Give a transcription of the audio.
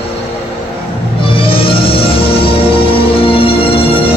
(no speech)